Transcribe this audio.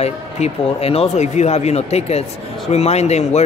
People, and also if you have, you know, tickets, remind them where.